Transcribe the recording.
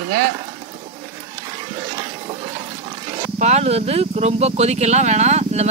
பால் வந்து ரொம்ப கொதிக்கலாம் வேணாம். இந்த